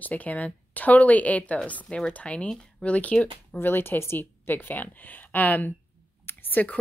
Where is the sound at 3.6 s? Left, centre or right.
Left.